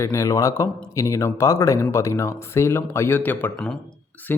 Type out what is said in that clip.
நேயர்கள் வணக்கம். இன்றைக்கி நம்ம பார்க்குற எங்கன்னு பார்த்தீங்கன்னா சேலம் அயோத்தியாப்பட்டினம்.